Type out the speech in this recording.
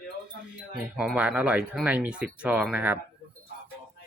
นี่หอมหวานอร่อยข้างในมี10ซองนะครับ